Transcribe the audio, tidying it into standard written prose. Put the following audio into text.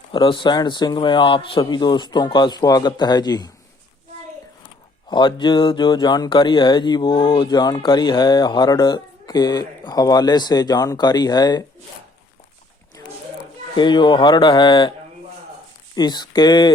रसायन सिंह में आप सभी दोस्तों का स्वागत है जी। आज जो जानकारी है जी, वो जानकारी है हरड़ के हवाले से जानकारी है कि जो हरड़ है इसके।